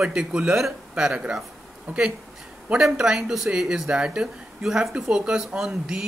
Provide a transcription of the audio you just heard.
Particular paragraph. Okay, what I'm trying to say is that you have to focus on